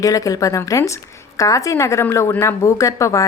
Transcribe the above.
వీడియోలోకి వెళ్ళిపోదాం ఫ్రెండ్స్. కాశీనగరంలో ఉన్న భూగర్భ